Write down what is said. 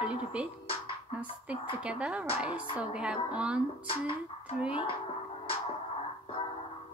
A little bit. Now stick together, right? So we have 1, 2, 3.